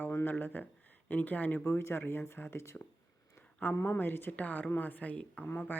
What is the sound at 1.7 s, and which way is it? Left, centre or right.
Speech, left.